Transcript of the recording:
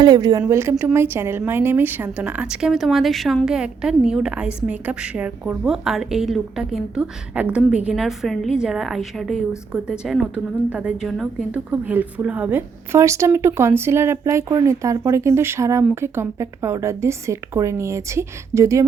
Hello everyone, welcome to my channel. My name is Santana. আজকে আমি তোমাদের সঙ্গে একটা নিউড আইস মেকআপ শেয়ার করব। আর এই লুকটা কিন্তু একদম বিগিনার ফ্রেন্ডলি, যারা আইশ্যাডো ইউজ করতে চায় নতুন নতুন তাদের জন্যও কিন্তু খুব হেল্পফুল হবে। ফার্স্ট আমি একটু কনসিলার অ্যাপ্লাই করে নিই, তারপরে কিন্তু সারা মুখে কম্প্যাক্ট পাউডার দিয়ে সেট করে নিয়েছি। যদিও আমি